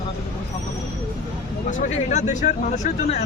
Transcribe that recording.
পাশাপাশি এটা দেশের মানুষের জন্য।